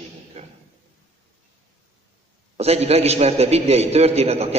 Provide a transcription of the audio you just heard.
Az egyik legismertebb bibliai történet a